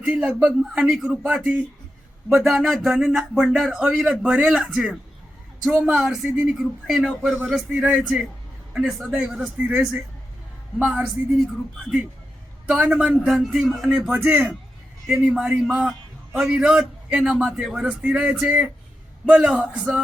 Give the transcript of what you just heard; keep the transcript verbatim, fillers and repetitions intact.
થી લગભગ માની કૃપાથી બધાના ધનના ભંડાર અવિરત ભરેલા છે. જો મા હરસિદ્ધિની કૃપા એના ઉપર વરસતી રહે છે અને સદાય વરસતી રહેશે. મા હરસિદ્ધિની કૃપાથી તન મન ધનથી માને ભજે તેની મારી માં અવિરત એના માથે વરસતી રહે છે. બલ હર્ષ.